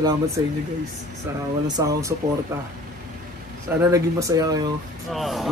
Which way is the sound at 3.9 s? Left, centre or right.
Centre.